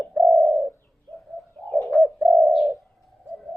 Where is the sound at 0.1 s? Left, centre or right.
Centre.